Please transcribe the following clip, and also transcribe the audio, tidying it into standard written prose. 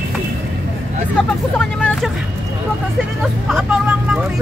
Iskapakusaqña mana chayqa. Waka serenazgoqa aparuwanmanmi.